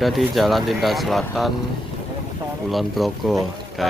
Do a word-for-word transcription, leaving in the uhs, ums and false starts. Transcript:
Di Jalan Lintas Selatan Kulon Progo.